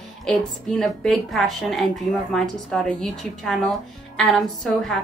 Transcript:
It's been a big passion and dream of mine to start a YouTube channel, and I'm so happy.